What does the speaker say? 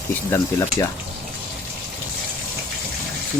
Isdang tilapia.